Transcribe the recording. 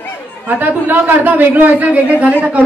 हातातून न काढता वेगळं व्हायचं, वेगळे झाले तर करू.